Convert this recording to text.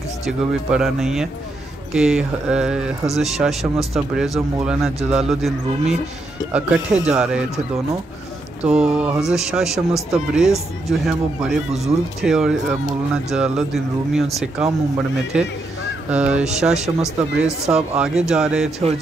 किसी जगह भी पढ़ा नहीं है कि हज़रत शाह शम्स तबरेज़ और मौलाना जलालुद्दीन रूमी इकट्ठे जा रहे थे दोनों। तो हज़रत शाह शम्स तबरेज़ जो हैं वो बड़े बुज़ुर्ग थे और मौलाना जलालुद्दीन रूमी उनसे कम उम्र में थे। शाह शम्स तबरेज़ साहब आगे जा रहे थे और।